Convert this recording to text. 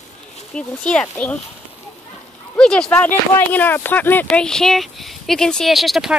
If you can see that thing. We just found it lying in our apartment right here. You can see it's just a part.